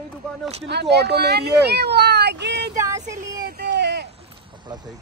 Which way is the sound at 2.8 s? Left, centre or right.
Centre.